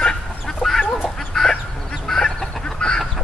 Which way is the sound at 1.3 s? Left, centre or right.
Centre.